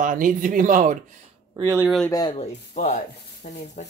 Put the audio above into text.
Lawn needed to be mowed really, really badly. But that means my